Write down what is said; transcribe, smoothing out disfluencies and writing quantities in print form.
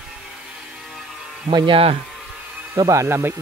Mình cơ bản là mình.